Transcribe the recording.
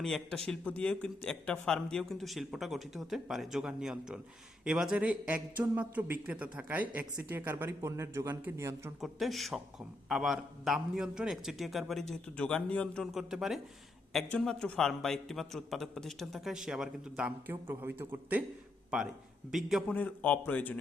মানে একটা শিল্প দিয়েও কিন্তু, একটা ফার্ম দিয়েও কিন্তু শিল্পটা গঠিত হতে পারে। যোগান নিয়ন্ত্রণ, এ বাজারে একজন মাত্র বিক্রেতা থাকায় একচেটিয়া কারবারি পণ্যের যোগানকে নিয়ন্ত্রণ করতে সক্ষম। আবার দাম নিয়ন্ত্রণ, একচেটিয়া কারবারি যেহেতু যোগান নিয়ন্ত্রণ করতে পারে, একজন মাত্র ফার্ম বা একটি মাত্র উৎপাদক প্রতিষ্ঠান থাকায় সে আবার কিন্তু দামকেও প্রভাবিত করতে পারে। বিজ্ঞাপনের অপ্রয়োজনীয়।